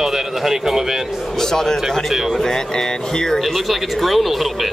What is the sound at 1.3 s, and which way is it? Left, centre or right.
Speech, centre.